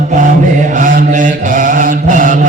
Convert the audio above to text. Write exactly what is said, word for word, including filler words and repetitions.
ตเวอเนกาอันต